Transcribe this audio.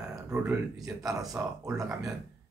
로를 이제 따라서 올라가면.